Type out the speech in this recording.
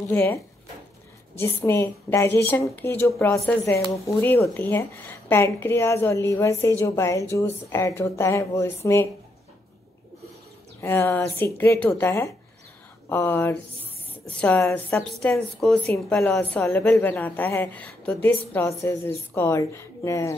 है जिसमें डाइजेशन की जो प्रोसेस है वो पूरी होती है। पैनक्रियाज और लीवर से जो bile juice add होता है वो इसमें सीक्रेट होता है और सब्सटेंस को सिंपल और सॉल्युबल बनाता है। तो this process is called.